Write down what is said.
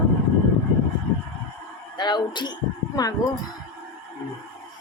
তারা উঠি মাগো।